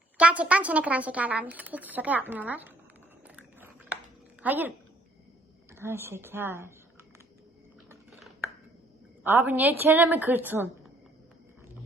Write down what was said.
Gerçekten çene kıran şekerlermiş. Hiç şaka yapmıyorlar. Hayır. Ha, şeker. Abi niye çenemi kırtın?